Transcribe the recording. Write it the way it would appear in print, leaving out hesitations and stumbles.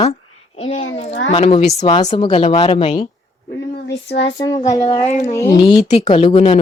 ఏలయనగా మనము విశ్వాసము గలవారమై మనము విశ్వాసము గలవారమై నీతి కలుగునను.